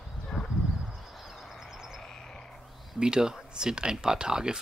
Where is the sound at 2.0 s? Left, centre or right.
Centre.